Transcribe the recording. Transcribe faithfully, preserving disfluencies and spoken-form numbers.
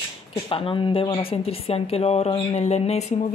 Che fa? Non devono sentirsi anche loro nell'ennesimo